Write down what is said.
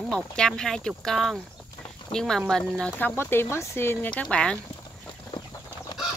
120 con. Nhưng mà mình không có tiêm vaccine nha các bạn.